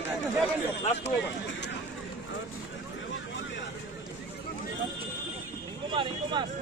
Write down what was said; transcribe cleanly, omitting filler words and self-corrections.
Last two over.